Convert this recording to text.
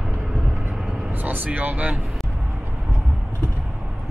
So I'll see y'all then.